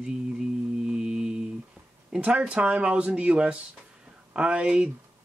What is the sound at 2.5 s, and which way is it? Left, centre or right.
Speech, right.